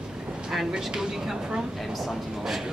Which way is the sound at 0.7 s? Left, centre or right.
Centre.